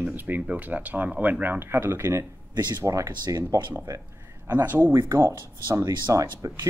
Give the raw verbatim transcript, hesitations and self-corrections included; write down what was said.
That was being built at that time. I went round, had a look in it. This is what I could see in the bottom of it. And that's all we've got for some of these sites. But